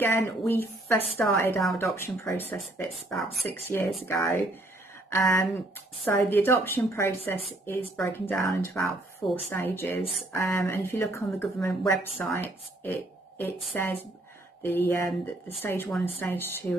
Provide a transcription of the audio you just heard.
Again, we first started our adoption process about 6 years ago. So the adoption process is broken down into about 4 stages. And if you look on the government website, it says the stage 1 and stage 2.